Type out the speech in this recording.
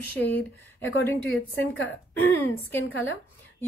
Shade according to your skin color.